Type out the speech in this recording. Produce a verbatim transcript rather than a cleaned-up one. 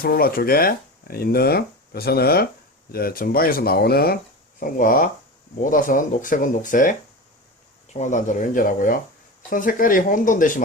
컨트롤러 쪽에 있는 배선을 이제 전방에서 나오는 선과 모다선, 녹색은 녹색 총알 단자로 연결하고요. 선 색깔이 혼돈되시면